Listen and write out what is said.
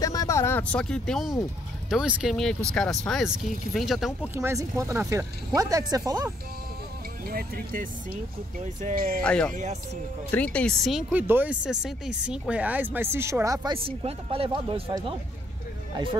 Até mais barato, só que tem um esqueminha aí que os caras fazem que vende até um pouquinho mais em conta na feira. Quanto é que você falou? Um é 35, dois é Aí, ó. 65. 35 e 2, 65 reais, mas se chorar faz 50 para levar dois, faz não? Aí for.